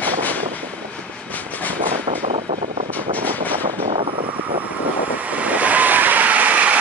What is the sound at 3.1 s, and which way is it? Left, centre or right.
Vehicle, left.